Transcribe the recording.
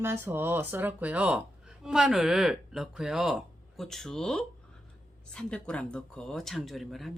삶아서 썰었고요. 통마늘 넣고요. 고추 300g 넣고 장조림을 합니다.